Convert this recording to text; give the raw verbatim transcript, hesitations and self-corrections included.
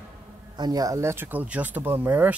And your electrical adjustable mirrors.